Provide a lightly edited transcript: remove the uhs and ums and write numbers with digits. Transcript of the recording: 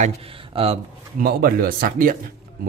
Anh. Mẫu bật lửa sạc điện.